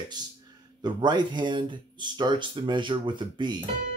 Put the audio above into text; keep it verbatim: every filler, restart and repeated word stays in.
The right hand starts the measure with a B.